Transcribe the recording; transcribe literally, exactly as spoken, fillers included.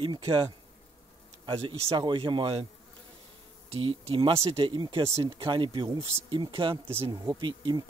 Imker, also ich sage euch einmal, die, die Masse der Imker sind keine Berufsimker, das sind Hobby-Imker.